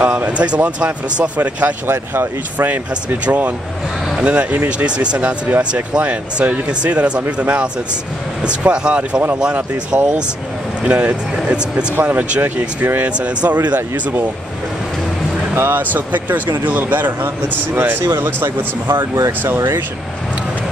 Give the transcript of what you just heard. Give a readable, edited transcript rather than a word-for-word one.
It takes a long time for the software to calculate how each frame has to be drawn, and then that image needs to be sent down to the ICA client. So you can see that as I move the mouse, it's quite hard. If I want to line up these holes, you know, it's kind of a jerky experience, and it's not really that usable. So Pictar is going to do a little better, huh? Let's see what it looks like with some hardware acceleration.